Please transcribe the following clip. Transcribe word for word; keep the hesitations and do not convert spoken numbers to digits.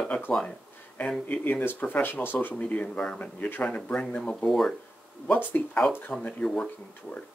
A client, and in this professional social media environment, and you're trying to bring them aboard, what's the outcome that you're working toward?